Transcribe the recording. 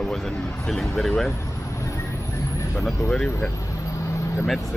I wasn't feeling very well, but not to worry, we had the meds.